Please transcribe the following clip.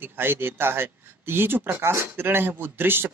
दिखाई देता है। तो ये जो प्रकाश किरण है वो दृश्य।